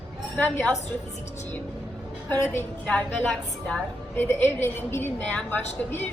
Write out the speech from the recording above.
Ben bir astrofizikçiyim. Kara delikler, galaksiler ve de evrenin bilinmeyen başka bir